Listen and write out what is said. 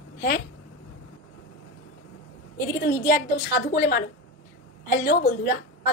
হ্যাঁ, এদিকে তো নিজে একদম সাধু বলে মানো। হ্যালো বন্ধুরা।